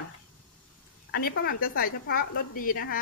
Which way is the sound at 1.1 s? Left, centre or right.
Left.